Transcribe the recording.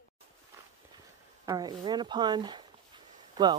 All right, we ran upon, well,